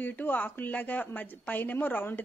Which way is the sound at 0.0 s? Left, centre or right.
Left.